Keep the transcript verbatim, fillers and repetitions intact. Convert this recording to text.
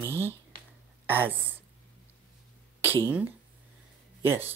Me? As king? Yes.